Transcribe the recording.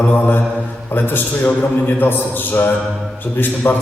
Ale też czuję ogromny niedosyt, że byliśmy bardzo